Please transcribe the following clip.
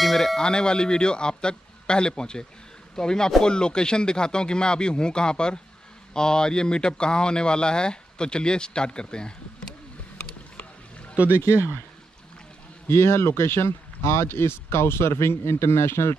मेरे आने वाली वीडियो आप तक पहले पहुंचे। तो अभी मैं आपको लोकेशन दिखाता हूं कि मैं अभी हूं कहां पर और ये मीटअप कहां होने वाला है। तो चलिए स्टार्ट करते हैं। तो देखिए ये है लोकेशन आज इस Couchsurfing international